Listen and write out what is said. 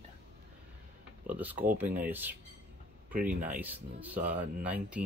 But the sculpting is pretty nice. It's 19.